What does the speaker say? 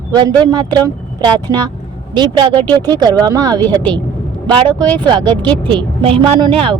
વંદે માતરમ, પ્રાર્થના, દીપ પ્રાગટ્યથી કરવામાં આવી હતી. બાળકોએ સ્વાગત ગીતથી મહેમાનોને.